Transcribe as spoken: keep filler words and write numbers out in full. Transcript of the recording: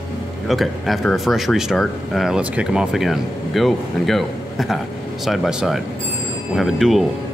Okay, after a fresh restart, uh, let's kick them off again. Go and go. Side by side. We'll have a dual.